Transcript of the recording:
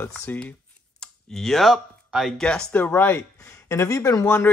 Let's see. Yep, I guessed it right. And if you've been wondering